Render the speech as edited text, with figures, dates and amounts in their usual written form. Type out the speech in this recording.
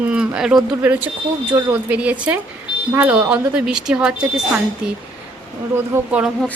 রোদ্দুর বেরোচ্ছে, খুব জোর রোদ বেরিয়েছে, ভালো, অন্তত বৃষ্টি হওয়ার চাইতে শান্তি। রোদ হোক গরম হোক।